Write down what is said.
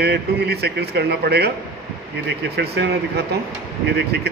2 मिली seconds करना पड़ेगा। ये देखिए, फिर से मैं दिखाता हूँ, ये देखिए।